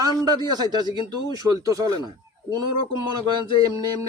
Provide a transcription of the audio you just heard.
ঠান্ডা দিয়ে চাইতেছি, কিন্তু শরীর তো চলে না কোনো রকম। মনে করেন যে এমনি এমনি।